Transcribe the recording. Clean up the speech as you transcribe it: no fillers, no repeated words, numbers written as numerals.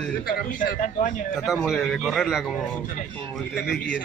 Tratamos de correrla como entendí.